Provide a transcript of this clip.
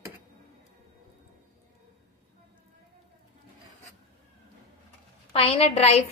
పైన డ్రై